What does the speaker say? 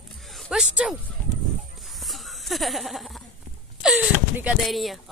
Brincadeirinha.